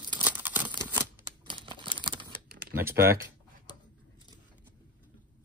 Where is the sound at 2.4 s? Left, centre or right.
Right.